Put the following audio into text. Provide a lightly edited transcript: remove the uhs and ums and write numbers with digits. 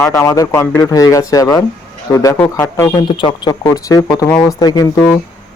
খাট আমাদের কমপ্লিট হয়ে গেছে আবার। তো দেখো খাটটাও কিন্তু চকচক করছে। প্রথম অবস্থায় কিন্তু